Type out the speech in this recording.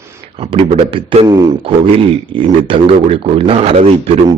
அப்படிப்பட்ட பித்தன் கோவில் இங்கு தங்கக்கூடிய கோவில் தான் அரதை பெரும்.